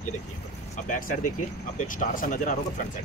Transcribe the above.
ये देखिए, अब बैक साइड देखिए, आपको एक स्टार सा नजर आ रहा होगा फ्रंट साइड।